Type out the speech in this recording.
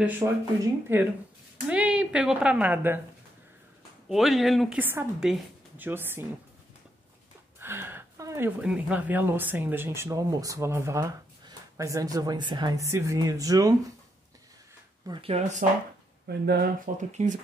Deixou aqui o dia inteiro. Nem pegou pra nada. Hoje ele não quis saber de ossinho. Ai, eu nem lavei a louça ainda, gente, do almoço. Vou lavar. Mas antes eu vou encerrar esse vídeo. Porque olha só, vai dar... Falta 15.